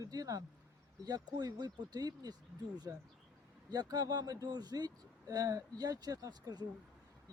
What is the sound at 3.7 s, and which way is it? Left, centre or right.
Speech, right.